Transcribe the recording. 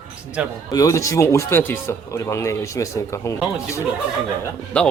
진짜로. 여기도 지분 50% 있어. 우리 막내 열심히 했으니까 홍보. 형은 지분이 없으신 거예요? 나.